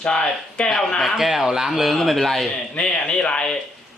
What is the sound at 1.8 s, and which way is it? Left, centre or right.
Speech, centre.